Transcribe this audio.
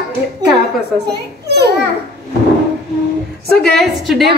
Kaa hapa sasa. So guys, today